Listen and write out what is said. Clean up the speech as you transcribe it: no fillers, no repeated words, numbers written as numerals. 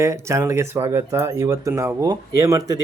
ಚಾನಲ್ಗೆ ಸ್ವಾಗತ. ಇವತ್ತು ನಾವು ಏನು ಮಾಡ್ತಿದ್ದೀವಿ?